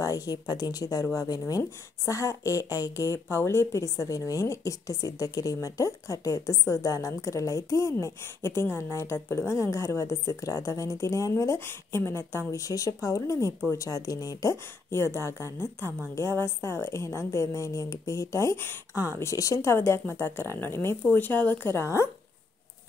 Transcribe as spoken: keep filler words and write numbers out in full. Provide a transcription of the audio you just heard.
ඩුබායිහි පදිංචි දරුවා වෙනුවෙන් සහ ඒ ඇයගේ පවුලේ පිරිස වෙනුවෙන් ඉෂ්ට සිද්ධ කිරීමට කටයුතු සූදානම් කරලයි තියෙන්නේ. ඉතින් අන් අයටත් පුළුවන් අඟහරුවාදා සිකුරාදා වැනි දිනයන්වල එහෙම නැත්නම් විශේෂ පෞර්ණිමේ පූජා දිනයට යොදා ගන්න තමන්ගේ අවස්ථාව. එහෙනම් දෙව්මෑණියන්ගේ පිහිටයි. ආ විශේෂයෙන් තව දෙයක් මතක් කරන්න ඕනේ. මේ පූජාව කරා.